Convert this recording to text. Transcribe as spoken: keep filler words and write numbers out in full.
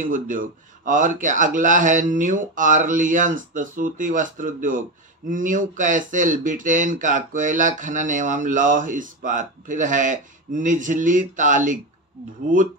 उद्योग। और क्या अगला है न्यू ऑरलियंस तो सूती वस्त्र उद्योग। न्यू कैसल ब्रिटेन का कोयला खनन एवं लौह इस्पात। फिर है निझली तालिक भूत।